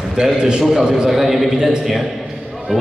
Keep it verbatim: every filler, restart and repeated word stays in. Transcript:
Delty szukał tym zagraniem ewidentnie.